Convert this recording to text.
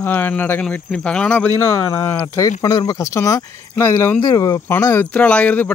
என்ன நடக்குன்னு வெயிட் பண்ணி பார்க்கலாம். ஆனால் பார்த்தீங்கன்னா நான் ட்ரேட் பண்ணது ரொம்ப கஷ்டம் தான். ஏன்னா இதில் வந்து பணம் வித்ட்ரால் ஆகிறது.